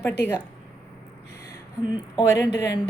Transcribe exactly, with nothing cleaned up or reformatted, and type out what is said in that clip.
പട്ടിക. ഒ രണ്ട് രണ്ട്.